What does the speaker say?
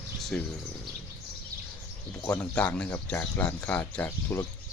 ซื้อ อุปกรณ์ต่างๆนะครับ จากร้านค้าจากธุร